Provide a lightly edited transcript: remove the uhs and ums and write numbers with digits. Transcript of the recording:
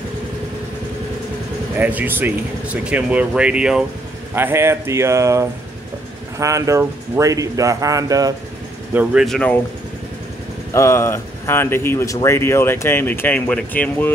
As you see, it's a Kenwood radio. I had the Honda radio, the original Honda Helix radio that came. It came with a Kenwood.